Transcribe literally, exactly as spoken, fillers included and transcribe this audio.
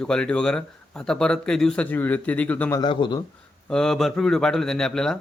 Quality वगैरे. आता परत काही दिवसाचे व्हिडिओ ते देखील तुम्हाला दाखवतो. अं, भरपूर व्हिडिओ पाठवले त्यांनी आपल्याला.